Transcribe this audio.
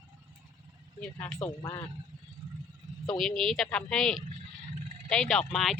นี่นะคะสูงมาก สูงอย่างนี้จะทำให้ ได้ดอกไม้